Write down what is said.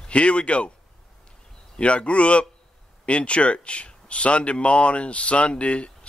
Here we go. You know, I grew up in church. Sunday morning, Sunday.